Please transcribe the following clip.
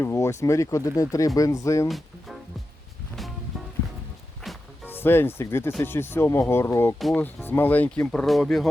Восьмий рік, 1,3 бензин. Сенсік 2007 року з маленьким пробігом.